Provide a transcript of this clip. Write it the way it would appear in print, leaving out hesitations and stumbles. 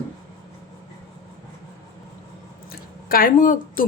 काय मग?